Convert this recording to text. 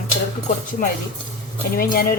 ചിലർക്ക് കുറച്ച് മതി. എനിവേ ഞാനൊരു